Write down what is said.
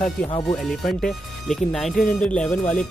कि हाँ वो एलिफेंट है, लेकिन 1911 वाले।